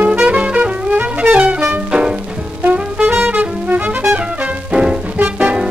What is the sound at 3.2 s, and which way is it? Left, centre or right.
Music, right.